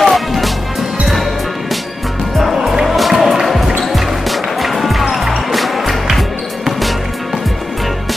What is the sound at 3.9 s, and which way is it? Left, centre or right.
Music, centre.